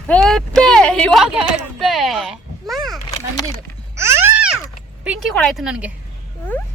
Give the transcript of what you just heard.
ಹೆಪ್ಪೆ, ಇವಾಗ ಹೆಪ್ಪೆ. ನಂದಿದು ಪಿಂಕಿ ಕೊಡಾಯ್ತು ನನಗೆ.